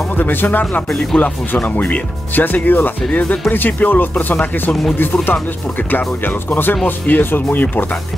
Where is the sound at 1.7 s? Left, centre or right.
Left.